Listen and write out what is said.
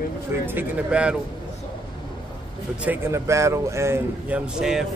For taking the battle. For taking the battle and, you know what I'm saying,